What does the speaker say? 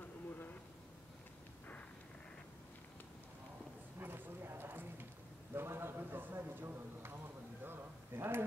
الأمور هاي. لو أنا قلت أسماء بيجاوب. أمر من الإدارة. هاي.